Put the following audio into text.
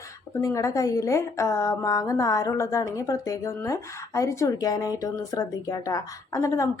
അപ്പോൾ നിങ്ങളുടെ കയ്യിൽ മാങ്ങ നാരുള്ളതാണെങ്കിൽ പ്രത്യേകം ഒന്ന് അരിച്ചൊഴിക്കാനായിട്ടൊന്ന് ശ്രദ്ധിക്കുക കേട്ടോ. എന്നിട്ട് നമുക്ക്